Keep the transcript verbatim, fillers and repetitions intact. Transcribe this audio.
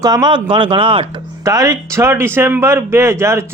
તાલુકામાં ગણગણાટ. તારીખ છ ડિસેમ્બર બે હજાર.